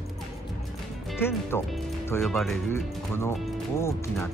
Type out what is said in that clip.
テントと呼ばれるこの大きな。